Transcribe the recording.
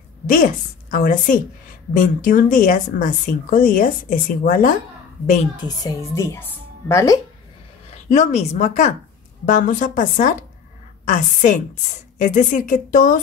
Días. Ahora sí, 21 días más 5 días es igual a 26 días, ¿vale? Lo mismo acá. Vamos a pasar a cents, es decir que todos